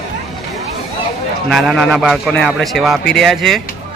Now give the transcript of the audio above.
નાના નાના બાળકોને આપણે સેવા આપી રહ્યા છે.